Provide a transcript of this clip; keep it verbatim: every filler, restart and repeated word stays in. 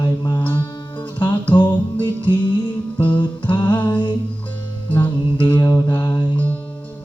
มา ถ้าโถมวิธีเปิดท้าย นั่งเดียวได้